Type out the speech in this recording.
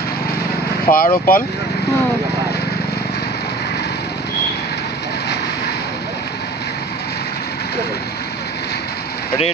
Fire opal. Red.